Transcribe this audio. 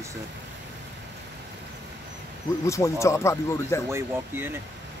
Which one you talk? I probably wrote it down. The way walk ye in it.